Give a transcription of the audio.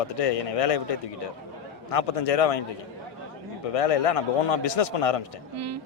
பார்த்துட்டு என்னை வேலையை விட்டே தூக்கிட்டார். 45,000 வாங்கிட்டு இருக்கேன். இப்போ வேலை இல்லை, நான் ஓனாக பிஸ்னஸ் பண்ண ஆரம்பிச்சிட்டேன்.